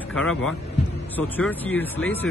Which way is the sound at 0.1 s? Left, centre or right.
Centre.